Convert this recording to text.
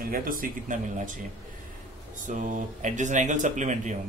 मिल गया तो सी कितना मिलना चाहिए। सो adjacent angle supplementary होंगे।